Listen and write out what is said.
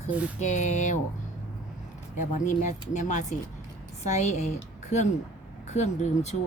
เคิ่งแก้ว แล้วบัดนี้แม่มาสิใส่ไอ้เครื่องดื่มชู